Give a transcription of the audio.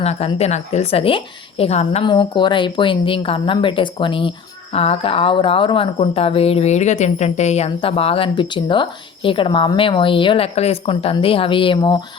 నాకు అంతే, నాకు తెలుసు అది. ఇక అన్నము కూర అయిపోయింది. ఇంకా అన్నం పెట్టేసుకొని ఆవురావురు అనుకుంటా వేడి వేడిగా తింటుంటే ఎంత బాగా అనిపించిందో. ఇక్కడ మా అమ్మ ఏమో ఏయో లెక్కలు వేసుకుంటుంది, అవి ఏమో.